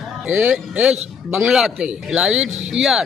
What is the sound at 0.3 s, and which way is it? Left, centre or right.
A man's voice, centre.